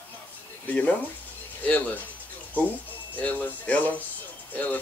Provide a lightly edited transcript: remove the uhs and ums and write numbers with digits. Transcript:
Do you remember? Illa. Who? Illa. Illa. Illa.